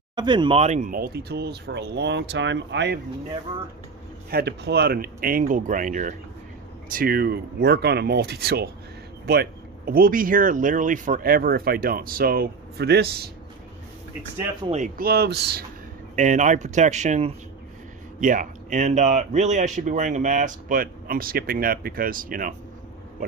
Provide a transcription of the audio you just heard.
I've been modding multi-tools for a long time. I have never had to pull out an angle grinder to work on a multi-tool, but we'll be here literally forever if I don't. So for this, it's definitely gloves and eye protection. Yeah, and really I should be wearing a mask, but I'm skipping that because, you know.